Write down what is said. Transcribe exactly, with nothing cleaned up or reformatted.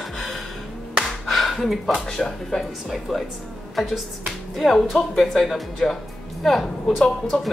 Let me pack, sha, if I miss my flight. I just, yeah, we'll talk better in Abuja. Yeah, we'll talk, we'll talk in